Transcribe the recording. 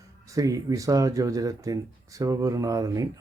Sri visa ஜோதிடத்தின் சிவகுருநாதனின்.